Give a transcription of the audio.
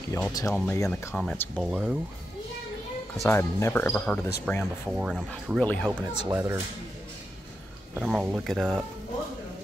Y'all tell me in the comments below, because I have never ever heard of this brand before, and I'm really hoping it's leather. But I'm going to look it up.